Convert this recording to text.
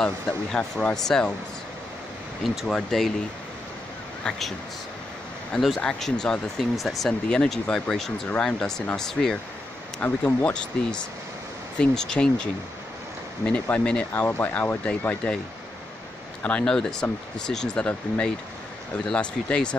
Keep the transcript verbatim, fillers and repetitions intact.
That we have for ourselves into our daily actions. And those actions are the things that send the energy vibrations around us in our sphere. And we can watch these things changing minute by minute, hour by hour, day by day. And I know that some decisions that have been made over the last few days have